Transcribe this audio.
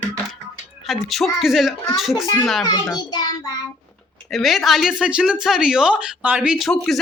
Hadi çok güzel çıksınlar buradan. Giden ben. Evet, Alya saçını tarıyor. Barbie'yi çok güzel.